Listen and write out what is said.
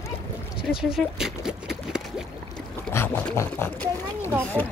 シュルシュルシュル。